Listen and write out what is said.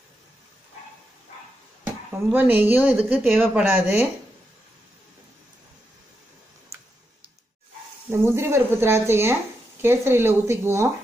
ரொம்ப நெய்யும் இதுக்கு தேவைப்படாது. இந்த முந்திரி பருப்பு திராட்சையை கேசரியில் ஊற்றிக்குவோம்.